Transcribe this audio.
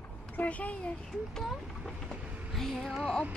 Waar zijn je voeten? Op.